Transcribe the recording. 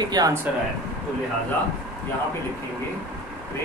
क्या आंसर आया, तो लिहाजा यहाँ पे लिखेंगे।